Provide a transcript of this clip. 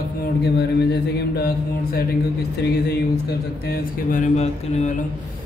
Mode के बारे में, जैसे कि हम dark mode setting को किस तरीके से यूज़ कर सकते हैं इसके बारे में बात करने वाला हूँ।